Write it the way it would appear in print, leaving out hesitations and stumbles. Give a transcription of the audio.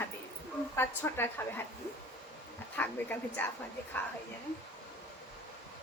খাবে, 5-6টা খাবে হাতি, আর থাকবে কালকে চা ফা দিয়ে খাওয়া হয়ে যাবে।